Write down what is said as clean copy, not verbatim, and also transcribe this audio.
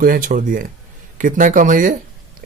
को यहीं छोड़ दिए। कितना कम है ये?